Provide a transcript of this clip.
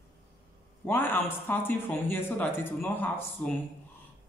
Why I'm starting from here so that it will not have some